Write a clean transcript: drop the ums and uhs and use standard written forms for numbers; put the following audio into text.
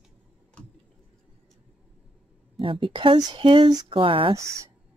Now, because his glass